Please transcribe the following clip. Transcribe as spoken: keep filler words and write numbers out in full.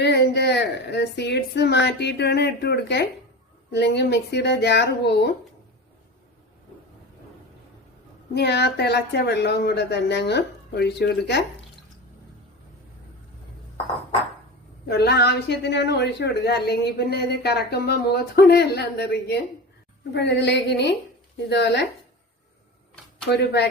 ഇതിന്റെ സീഡ്സ് മാറ്റിയിട്ട് വേണം ഇട്ട് കൊടുക്കാൻ, അല്ലെങ്കിൽ മിക്സിയുടെ ജാറ് പോവും. ഇനി ആ തിളച്ച വെള്ളവും കൂടെ തന്നെ അങ്ങ് ഒഴിച്ചു കൊടുക്കുക. വെള്ളം ആവശ്യത്തിനാണ് ഒഴിച്ചു കൊടുക്കുക, അല്ലെങ്കിൽ പിന്നെ ഇത് കറക്കുമ്പോൾ മുഖത്തൂടെ എല്ലാം തെറിക്കും. അപ്പോൾ ഇതിലേക്ക് ഇനി ഇതുപോലെ ഒരു.